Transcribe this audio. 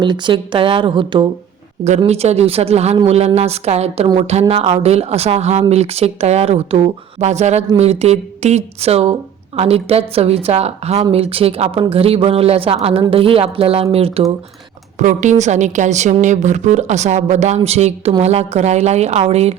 Milkshake तयार होतो. गरमीच्या दिवसात लहान मुलांनाच काय तर मोठ्यांना आवडेल असा हा मिल्कशेक तयार होतो. बाजारात मिळते तीच चव आणि त्याच चवीचा हा मिल्कशेक आपण घरी बनवल्याचा आनंदही आपल्याला मिळतो. प्रोटीन्स आणि कॅल्शियमने भरपूर असा बदाम शेक तुम्हाला करायलाही आवडेल.